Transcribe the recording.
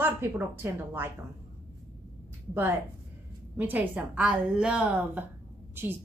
A lot of people don't tend to like them. But let me tell you something. I love cheese.